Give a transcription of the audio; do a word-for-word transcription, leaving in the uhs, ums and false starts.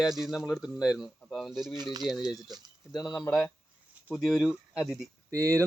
അതിഥി നമ്മൾ എടുത്തിട്ടുണ്ടായിരുന്നു. അപ്പോൾ അവന്റെ ഒരു വീഡിയോ ചെയ്യാന്ന് വിചാരിച്ചിട്ട്. ഇതാണ് നമ്മുടെ പുതിയൊരു അതിഥി. പേര്.